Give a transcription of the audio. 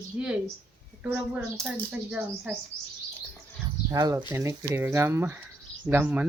જઈએ ટોરા બોરાનું કરીને પછી જવાનું થાય. હાલો તે નીકળી હવે ગામમાં. ગામમાં.